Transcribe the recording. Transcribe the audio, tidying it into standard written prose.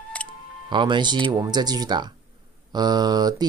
好，没关系，我们再继续打。第。